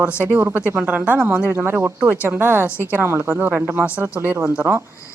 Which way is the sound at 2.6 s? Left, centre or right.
Left.